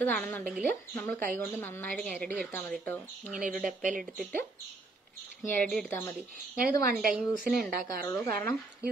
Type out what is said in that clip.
ാണെന്നുണ്ടെങ്കിൽ നമ്മൾ കൈകൊണ്ട് നന്നായിട്ട് ഞെരടി എടുത്താൽ മതി കേട്ടോ. ഇങ്ങനെ ഒരു ഡപ്പയിലെടുത്തിട്ട് ഞെരടി എടുത്താൽ മതി. ഞാനിത് വൺ ടൈം യൂസിനെ ഉണ്ടാക്കാറുള്ളൂ. കാരണം ഈ